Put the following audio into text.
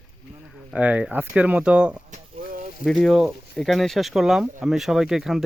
এই আজকের মতো ভিডিও এখানে শেষ করলাম। আমি সবাইকে এখান।